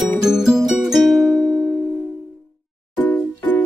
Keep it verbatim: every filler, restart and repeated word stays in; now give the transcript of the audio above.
(no speech)